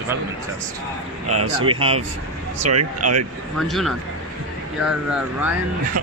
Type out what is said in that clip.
Development test. So we have, sorry, Manjunath. You're Ryan.